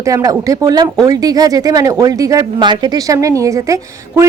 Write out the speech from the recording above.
আমরা উঠে পড়লাম ওল্ড দীঘা যেতে, মানে ওল্ড দীঘার মার্কেটের সামনে নিয়ে যেতে 20।